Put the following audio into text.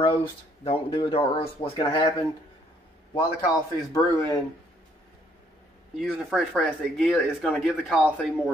Roast. Don't do a dark roast. What's going to happen while the coffee is brewing, using the French press, it's going to give the coffee more